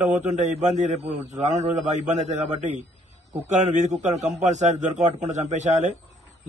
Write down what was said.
పోతుంటే ఇబ్బంది, రేపు రానున్న రోజుల్లో బాగా ఇబ్బంది అవుతుంది. కాబట్టి కుక్కలను, వీధి కుక్కలను కంపల్సరీ దొరకబట్టకుండా చంపేసేయాలి.